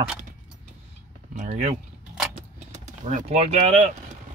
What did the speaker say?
There you go. We're going to plug that up.